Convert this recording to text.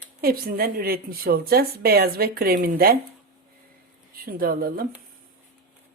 Hepsinden üretmiş olacağız. Beyaz ve kreminden. Şunu da alalım.